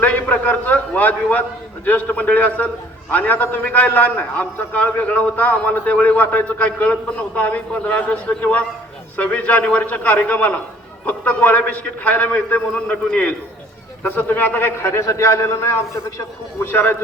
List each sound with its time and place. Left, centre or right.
0.0 s a man's voice: left
14.8 s a man's voice: left
15.9 s a man's voice: left
16.6 s a man's voice: left